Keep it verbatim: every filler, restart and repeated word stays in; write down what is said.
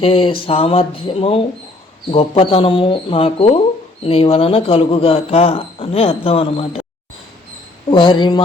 సామర్థ్యము, గొప్పతనము నాకు నీ వలన కలుగుగాక అని అర్థం అన్నమాట. వరిమ.